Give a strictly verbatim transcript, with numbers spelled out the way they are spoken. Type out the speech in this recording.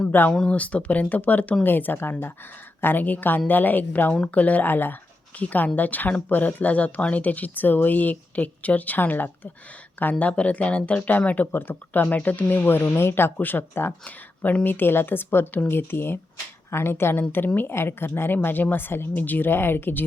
Brown होस्तोपर्यंत परतून घ्यायचा कांदा, कारण की कांद्याला एक ब्राऊन कलर आला की कांदा छान परतला जातो आणि त्याची चवही एक टेक्चर छान लागतं. कांदा परतल्यानंतर टोमॅटो परतो. टोमॅटो तुम्ही वरूनही टाकू शकता, पण मी तेलातच परतून घेते आहे. आणि त्यानंतर मी ॲड करणार आहे माझे मसाले. मी जिरा ॲड के.